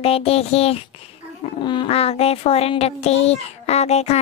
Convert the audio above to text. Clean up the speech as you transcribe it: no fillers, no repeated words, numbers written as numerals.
गए, देखिए आ गए, फौरन रखते ही आ गए खाना।